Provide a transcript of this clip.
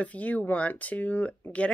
If you want to get a